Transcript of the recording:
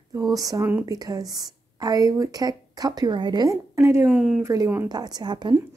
the whole song because I would get copyrighted and I don't really want that to happen.